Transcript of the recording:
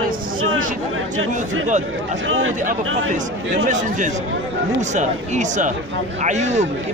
Submission to will to God, as all the other prophets, the messengers, Musa, Isa, Ayub,